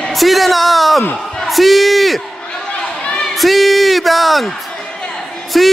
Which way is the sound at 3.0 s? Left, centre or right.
Left.